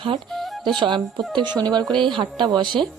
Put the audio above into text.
হাট। এটা প্রত্যেক শনিবার করে এই হাটটা বসে।